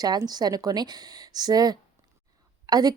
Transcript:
Chance అనుకొని, sir అది.